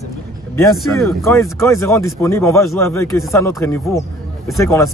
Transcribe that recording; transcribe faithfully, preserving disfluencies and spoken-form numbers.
Bien sûr, quand ils, quand ils seront disponibles, on va jouer avec eux. C'est ça notre niveau. C'est qu'on.